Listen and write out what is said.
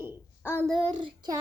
Alırken.